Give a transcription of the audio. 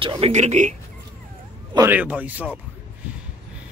चाबी गिर गई। अरे भाई साहब।